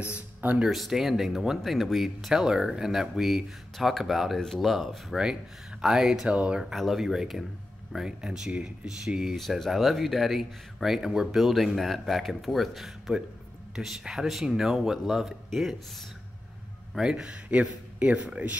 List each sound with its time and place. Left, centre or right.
0.7 s speech: centre
6.3 s a man's voice: right
6.6 s speech: centre
9.3 s speech: centre
16.9 s speech: centre
17.5 s a man's voice: right